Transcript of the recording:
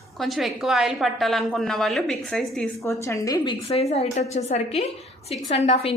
కొంచెం ఎక్కువ ఆయిల్ పట్టాలనుకున్న వాళ్ళు బిగ్ సైజ్ తీసుకోవచ్చండి. Big size height వచ్చేసరికి 6.5.